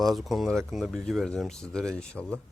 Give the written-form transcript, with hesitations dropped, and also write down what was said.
Bazı konular hakkında bilgi vereceğim sizlere inşallah.